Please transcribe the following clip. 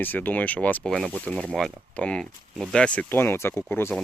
Я думаю, що у вас повинна бути нормальна. Там, ну, 10 тонн оця кукуруза.